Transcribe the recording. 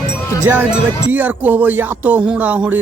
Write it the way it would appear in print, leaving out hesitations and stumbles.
তো যাই হোক ভাই, কি আর কহবো, এত হুড়াহুড়ি।